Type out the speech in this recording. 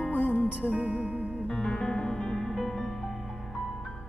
Winter.